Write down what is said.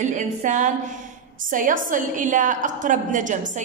الإنسان سيصل إلى أقرب نجم.